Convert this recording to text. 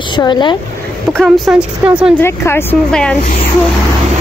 Şöyle bu kampüsten çıktıktan sonra direkt karşımızda, yani şu.